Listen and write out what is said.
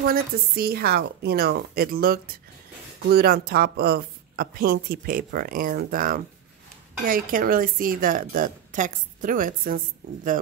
Wanted to see how, you know, it looked glued on top of a painty paper, and yeah, you can't really see the text through it since the